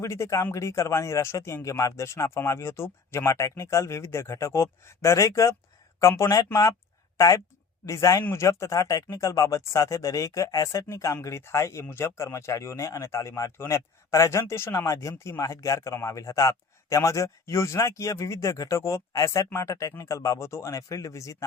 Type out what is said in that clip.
રીતે કામગીરી કરવાની રહેશે તે અંગે માર્ગદર્શન આપવામાં આવ્યું હતું, જેમાં ટેકનિકલ વિવિધ ઘટકો દરેક કમ્પોનેન્ટમાં ટાઈપ ડિઝાઇન મુજબ તથા ટેકનિકલ બાબત સાથે દરેક એસેટની કામગીરી થાય એ મુજબ કર્મચારીઓને અને તાલીમાર્થીઓને પ્રેઝન્ટેશનના માધ્યમથી માહિતગાર કરવામાં આવેલ હતા. તેમજ યોજનાકીય વિવિધ ઘટકો, એસેટ માટે ટેકનિકલ બાબતો અને ફિલ્ડ વિઝિટના.